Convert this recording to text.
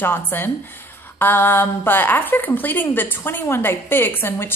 Johnson. But after completing the 21-day fix in which